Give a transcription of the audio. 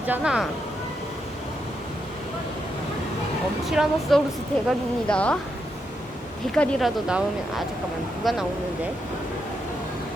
잖아. 티라노사우루스 대가리입니다. 대가리라도 나오면, 아, 잠깐만, 누가 나오는데?